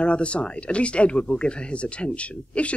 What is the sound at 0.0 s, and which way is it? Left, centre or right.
Speech, centre.